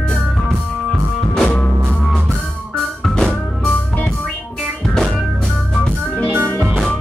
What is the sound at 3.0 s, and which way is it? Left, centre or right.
Music, centre.